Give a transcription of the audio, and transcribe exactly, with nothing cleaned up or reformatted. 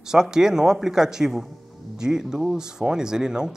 Só que no aplicativo de, dos fones ele não